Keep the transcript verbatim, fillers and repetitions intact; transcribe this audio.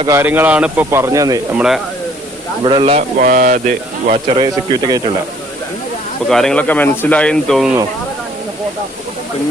കാര്യങ്ങളാണ് ഇപ്പോൾ പറഞ്ഞത് നമ്മളെ ഇവിടെയുള്ള വാ- ഇത് വാച്ചർ സെക്യൂരിറ്റി ഒക്കെ ആയിട്ടുള്ള. അപ്പോൾ കാര്യങ്ങളൊക്കെ മനസ്സിലായി എന്ന് തോന്നുന്നു.